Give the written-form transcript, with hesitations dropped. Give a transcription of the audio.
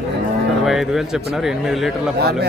65,000 చెప్పినారు, 8 లీటర్ల పాలు.